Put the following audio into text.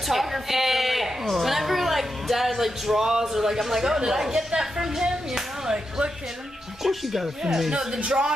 Photography. Whenever like Dad like draws or like I'm like, oh, did I get that from him? You know, like look, Kaden. Of course you got it from me. No, the drawing.